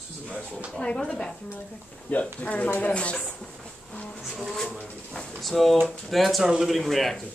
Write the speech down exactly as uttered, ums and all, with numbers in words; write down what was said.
Can I go to the bathroom really quick? Yeah. Or am I gonna miss? So that's our limiting reactant.